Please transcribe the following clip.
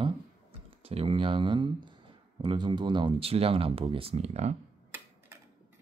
자, 용량은 어느 정도 나오는 질량을 한번 보겠습니다.